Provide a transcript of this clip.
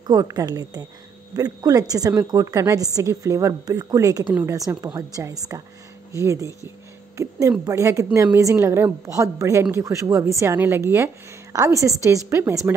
Coat कर लेते हैं। बिल्कुल अच्छे से हमें कोट करना है जिससे कि फ्लेवर बिल्कुल एक एक नूडल्स में पहुंच जाए इसका। ये देखिए कितने बढ़िया, कितने अमेजिंग लग रहे हैं, बहुत बढ़िया इनकी खुशबू अभी से आने लगी है। अब इस स्टेज पे मैं इसमें